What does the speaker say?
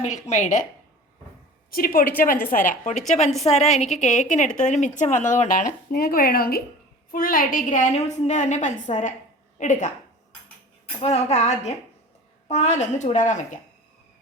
Milk made, ഇച്ചിരി പൊടിച്ച പഞ്ചസാര. പൊടിച്ച പഞ്ചസാര എനിക്ക് കേക്കിനെടുത്തതിന് മിച്ചം വന്നതുകൊണ്ടാണ്. നിങ്ങൾക്ക് വേണമെങ്കിൽ ഫുള്ളായിട്ട് ഈ ഗ്രാന്യൂൾസിന്റെ തന്നെ പഞ്ചസാര എടുക്കാം. അപ്പോൾ നമുക്ക് ആദ്യം പാലൊന്ന് ചൂടാക്കാൻ വയ്ക്കാം.